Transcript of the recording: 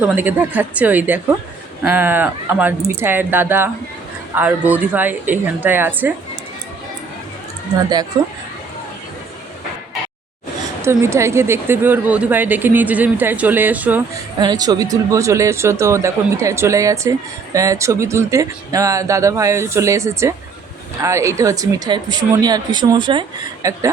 তোমাদেরকে দেখাচ্ছে, ওই দেখো আমার মিঠাইয়ের দাদা আর বৌদি ভাই এখানটায় আছে, তোমরা দেখো। তো মিঠাইকে দেখতে পেয়ে ওর বৌদি ভাই ডেকে নিয়েছে যে মিঠাই চলে এসো, এখানে ছবি তুলবো, চলে এসো। তো দেখো মিঠাই চলে গেছে ছবি তুলতে, দাদা ভাই চলে এসেছে। আর এইটা হচ্ছে মিঠাইয়ের পিসুমণি আর পিসুমশাই একটা।